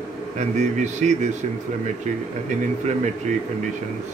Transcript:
And we see this in inflammatory conditions.